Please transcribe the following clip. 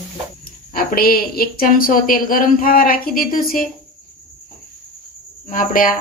આપણે એક ચમચો તેલ ગરમ થવા રાખી દીધું છે. આપણે આ